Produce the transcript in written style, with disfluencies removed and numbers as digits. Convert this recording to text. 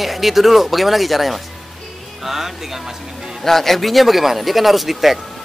Di itu dulu, bagaimana lagi caranya, Mas? Ah, tinggal masukin di. Nah, FB-nya bagaimana? Dia kan harus di tag.